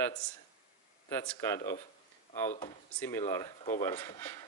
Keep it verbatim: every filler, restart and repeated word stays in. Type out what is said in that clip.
That's, that's kind of similar power.